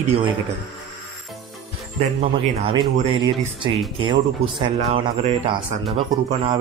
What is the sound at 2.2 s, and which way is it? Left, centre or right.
Speech, centre.